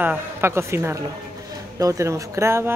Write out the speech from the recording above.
Para cocinarlo. Luego tenemos craba.